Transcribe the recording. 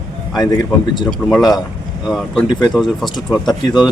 ఆయన దగ్గర పంపించినప్పుడు మళ్ళీ 25,000, ఫస్ట్ 30,000.